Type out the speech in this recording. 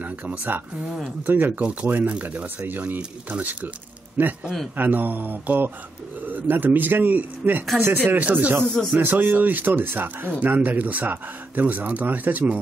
なんかもさ、とにかくこう公園なんかではさ、非常に楽しくね、こうなんて身近にね、接する人でしょ、ね、そういう人でさ、なんだけどさ、でもさ、本当あの人たちも。